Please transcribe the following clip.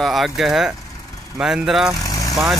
आगे है महिंद्रा 5।